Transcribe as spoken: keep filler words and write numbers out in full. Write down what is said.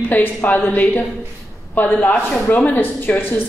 Replaced by the later by the larger Romanesque churches.